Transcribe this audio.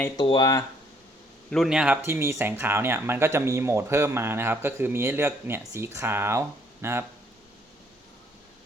ในตัว รุ่นนี้ครับที่มีแสงขาวเนี่ยมันก็จะมีโหมดเพิ่มมานะครับ ก็คือมีให้เลือกเนี่ยสีขาวนะครับ